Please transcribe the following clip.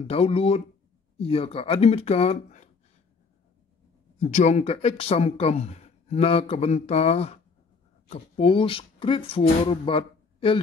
Download ya ka admit card jong ka exam kam na ka banta ka post grade 4 but.